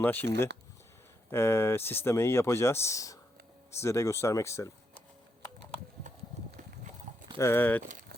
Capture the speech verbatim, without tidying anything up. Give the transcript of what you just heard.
Şimdi e, sislemeyi yapacağız. Size de göstermek isterim. Evet.